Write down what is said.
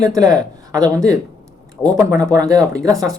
அதை வந்து ஓப்பன் பண்ண போகிறாங்க அப்படிங்கிற.